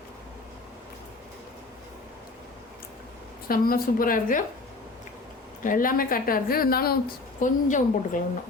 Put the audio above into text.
செம்ம சூப்பராக இருக்குது. எல்லாமே கரெக்டாக இருக்குது. இருந்தாலும் கொஞ்சம் போட்டுக்கலாம் இன்னும்.